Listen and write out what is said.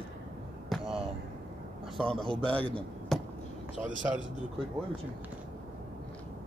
I found a whole bag of them. So I decided to do a quick oil change.